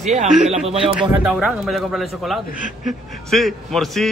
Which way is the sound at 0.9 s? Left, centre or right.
Centre.